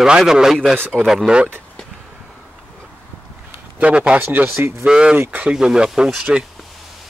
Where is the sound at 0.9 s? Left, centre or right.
Centre.